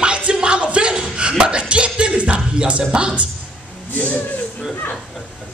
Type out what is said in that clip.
Mighty man of valor. But the key thing is that he has a but. Yes.